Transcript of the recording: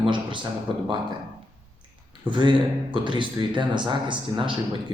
Може про себе подбати. Ви, котрі стоїте на захисті нашої батьківщини.